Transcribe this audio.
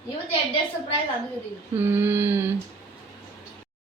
ಇವತ್ತು ಎರಡೆರಡು ಸರ್ಪ್ರೈಸ್ ಅದು ಇದು.